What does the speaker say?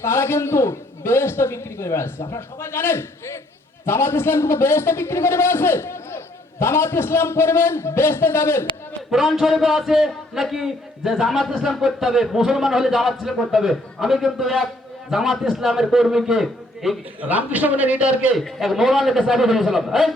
তারা কিন্তু বেহেশত বিক্রি করে বেড়াচ্ছে। আপনারা সবাই জানেন জামাত ইসলাম কিন্তু বেহেশত বিক্রি করে বেড়াচ্ছে। জামাত ইসলাম করবেন, বেহেশতে যাবেন। কোরআন শরীফে আছে নাকি যে জামাত ইসলাম করতে হবে, মুসলমান হলে জামাত ইসলাম করতে হবে। আমি কিন্তু এক জামাত ইসলামের কর্মীকে, এই রামকৃষ্ণ লিডারকে, এক মৌলানাকে চাপিয়ে ধরেছিলাম।